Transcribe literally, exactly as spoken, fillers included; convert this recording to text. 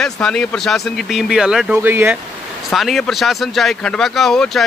स्थानीय प्रशासन की टीम भी अलर्ट हो गई है। स्थानीय प्रशासन चाहे खंडवा का हो चाहे।